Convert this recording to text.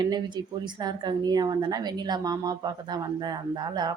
என்ன விஜய் போலீஸ்லாம் இருக்காங்க, நீ ஏன் வந்தேன்னா வெண்ணிலா மாமாவை பார்க்க தான் வந்தேன். அந்த ஆள்.